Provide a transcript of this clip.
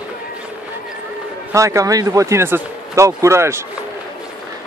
Hai că am venit după tine să-ți dau curaj.